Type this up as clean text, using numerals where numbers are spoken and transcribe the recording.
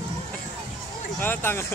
Parang tanga.